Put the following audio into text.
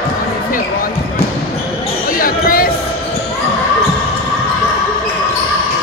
On his hip while he's running. Oh yeah, Chris.